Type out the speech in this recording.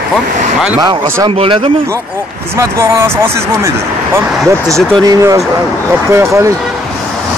Xo'p, mayli. Man olsam bo'ladimi? Yo'q, xizmat guvohnomasi olsangiz bo'lmaydi. Xo'p. Bo'pti, jetoningni olib qo'ya qoling.